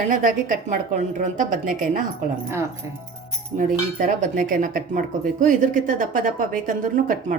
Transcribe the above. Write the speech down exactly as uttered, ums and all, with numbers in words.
ಸಣ್ಣದಾಗಿ ಕಟ್ ಮಾಡ್ಕೊಂಡಿರುವಂಥ ಬದನೆಕಾಯಿನ ಹಾಕೊಳ್ಳೋಣ. ಓಕೆ. ನೋಡಿ, ಈ ಥರ ಬದನೆಕಾಯಿನ ಕಟ್ ಮಾಡ್ಕೋಬೇಕು. ಇದ್ರಕ್ಕಿಂತ ದಪ್ಪ ದಪ್ಪ ಬೇಕಂದ್ರೂ ಕಟ್.